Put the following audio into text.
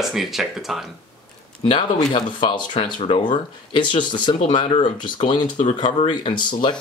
Just need to check the time. Now that we have the files transferred over, it's just a simple matter of just going into the recovery and select.